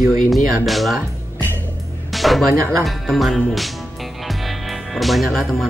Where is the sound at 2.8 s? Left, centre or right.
Centre.